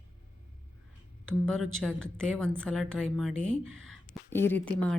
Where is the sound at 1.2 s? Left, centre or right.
Centre.